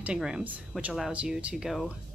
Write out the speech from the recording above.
Rooms, which allows you to go